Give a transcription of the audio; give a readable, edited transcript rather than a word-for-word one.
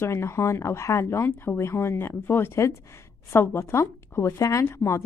عندنا هون أو حاله هو هون voted، صوت، هو فعل ماضي.